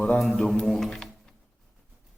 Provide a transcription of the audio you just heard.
Memorandum.